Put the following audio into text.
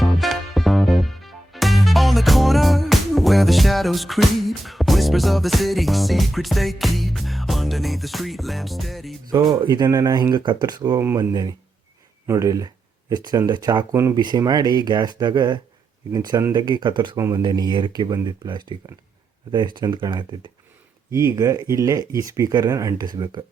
On the corner where the shadows creep, whispers of the city, secrets they keep. Underneath the street lamp steady. So ಇದನ್ನು ನಾ ಹಿಂಗೆ ಕತ್ತರಿಸ್ಕೊಂಬಂದೇನಿ ನೋಡ್ರಿ ಇಲ್ಲಿ ಎಷ್ಟು ಚಂದ. ಚಾಕುನ ಬಿಸಿ ಮಾಡಿ ಗ್ಯಾಸ್ದಾಗ ಇದನ್ನ ಚಂದಾಗಿ ಕತ್ತರಿಸ್ಕೊಂಬಂದೇನಿ ಏರ್ಕೆ ಬಂದಿದ್ದು ಪ್ಲಾಸ್ಟಿಕನ್ನು. ಅದು ಎಷ್ಟು ಚಂದ ಕಾಣತೈತಿ. ಈಗ ಇಲ್ಲೇ ಈ ಸ್ಪೀಕರನ್ನು ಅಂಟಿಸ್ಬೇಕು.